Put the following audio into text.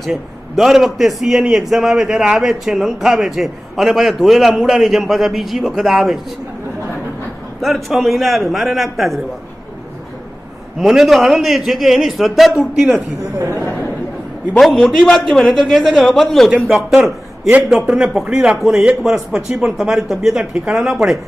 છે. દર વખતે સીએની એક્ઝામ આવે ત્યારે આવે જ છે, નંખાવે છે અને પાછા ધોયેલા મૂળાની જેમ પાછા બીજી વખત આવે જ છે. દર 6 મહિના આવે, મારે નાખતા જ રહેવાનું. મને તો આનંદ એ છે કે એની શ્રદ્ધા તૂટતી નથી. એ બહુ મોટી વાત કહેવાય. નહીંતર કહે છે કે હવે બદલો. જેમ ડૉક્ટર, એક ડૉક્ટરને પકડી રાખો ને એક વર્ષ પછી પણ તમારી તબિયત ઠેકાણા ના પડે.